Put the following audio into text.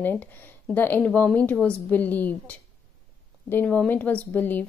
The environment was believed.